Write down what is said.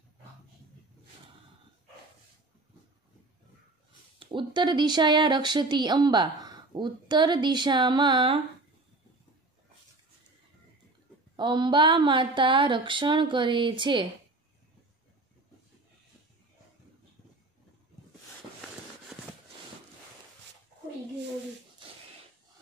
ઉત્તર દિશાયા રક્ષતી અંબા. ઉત્તર દિશામાં અંબા માતા રક્ષણ કરે છે.